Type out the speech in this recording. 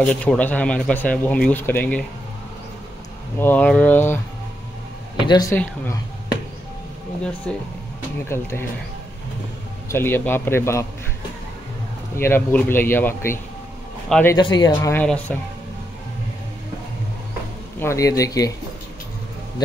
जो छोटा सा हमारे पास है वो हम यूज़ करेंगे। और इधर से, हाँ इधर से निकलते हैं। चलिए, बाप रे बाप, ये रहा भूल भुलैया वाकई। आ जाए इधर से, यहाँ है रास्ता। और ये देखिए।